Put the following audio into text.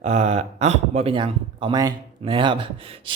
เอ้าบ่เป็นหยังเอาไหมนะครับ